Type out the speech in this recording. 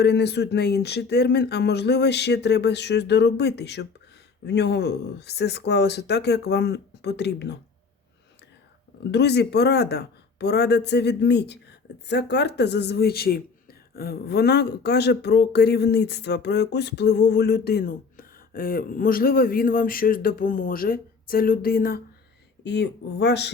Перенесуть на інший термін, а можливо, ще треба щось доробити, щоб в нього все склалося так, як вам потрібно. Друзі, порада. Порада — це ведмідь. Ця карта зазвичай вона каже про керівництво, про якусь впливову людину. Можливо, він вам щось допоможе, ця людина, і ваш.